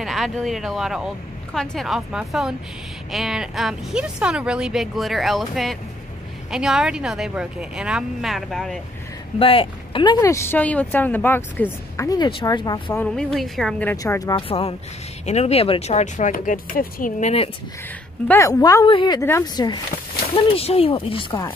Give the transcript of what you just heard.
And I deleted a lot of old content off my phone, and he just found a really big glitter elephant, and you all already know they broke it, and I'm mad about it. But I'm not going to show you what's down in the box because I need to charge my phone. When we leave here, I'm going to charge my phone, and it'll be able to charge for like a good 15 minutes. But while we're here at the dumpster, let me show you what we just got.